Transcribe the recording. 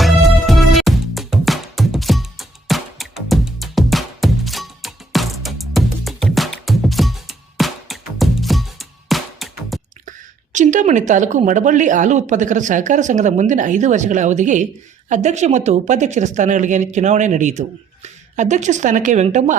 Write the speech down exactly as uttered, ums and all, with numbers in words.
ಚಿಂತಾಮಣಿ ತಾಲೂಕು ಮಡಬಳ್ಳಿ ಹಾಲು ಉತ್ಪಾದಕರ ಸಹಕಾರ ಸಂಘದ ಮುಂದಿನ ಐದು ವರ್ಷಗಳ ಅವಧಿಗೆ ಅಧ್ಯಕ್ಷ ಮತ್ತು ಉಪಾಧ್ಯಕ್ಷರ ಸ್ಥಾನಗಳಿಗೆ ಚುನಾವಣೆ ನಡೆಯಿತು. ಅಧ್ಯಕ್ಷ ಸ್ಥಾನಕ್ಕೆ ವೆಂಕಟಮ್ಮ.